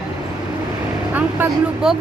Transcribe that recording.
Ang paglubog.